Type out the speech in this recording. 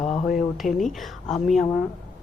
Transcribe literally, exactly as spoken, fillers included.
হয়ে ওঠেনি। আমি আমার।